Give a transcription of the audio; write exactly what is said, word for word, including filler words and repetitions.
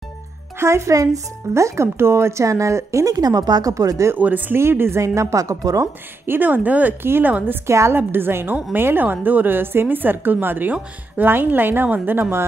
Hi friends, welcome to our channel. இன்றைக்கி நம்ம பார்க்க போகிறது ஒரு ஸ்லீவ் டிசைன் தான் பார்க்க போகிறோம். இது வந்து கீழே வந்து ஸ்கேலப் டிசைனும் மேலே வந்து ஒரு செமி சர்க்கிள் மாதிரியும் லைன் லைனாக வந்து நம்ம